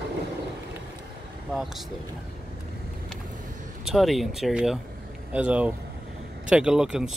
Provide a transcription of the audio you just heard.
Box there. Tidy interior, as I'll take a look inside.